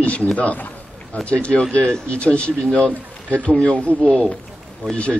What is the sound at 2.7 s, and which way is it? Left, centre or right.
A man's voice, left.